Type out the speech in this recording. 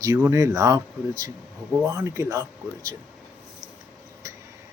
জীবনে লাভ করেছেন, ভগবানকে লাভ করেছেন।